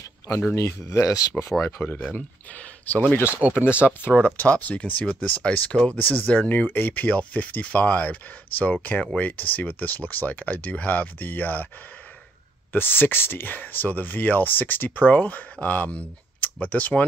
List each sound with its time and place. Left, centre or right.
0.6 s speech: left
1.8 s speech: left
3.3 s speech: centre
4.1 s speech: left
12.7 s speech: left